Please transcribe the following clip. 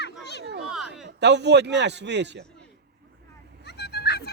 Та вводь м'яч швидше.